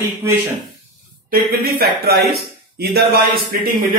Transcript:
Equation. तो it will be factorized either by splitting middle.